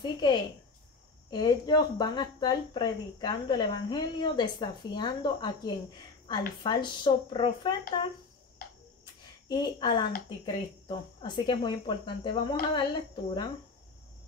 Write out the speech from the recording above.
Así que ellos van a estar predicando el evangelio, desafiando a quien, al falso profeta y al anticristo. Así que es muy importante. Vamos a dar lectura.